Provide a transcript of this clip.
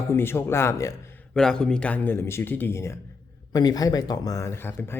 คุณมีโชคลาภเนี่ย เวลาคุณมีการเงินหรือมีชีวิตที่ดีเนี่ย มันมีไพ่ใบต่อมานะครับ เป็นไพ่